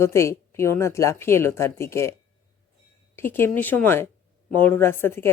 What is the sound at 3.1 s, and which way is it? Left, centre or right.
Speech, centre.